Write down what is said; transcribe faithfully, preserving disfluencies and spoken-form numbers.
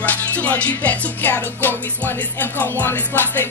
Too long G-Pack, two categories. One is M C O, one is Block. Stay.